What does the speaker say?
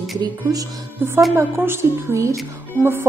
Cítricos, de forma a constituir uma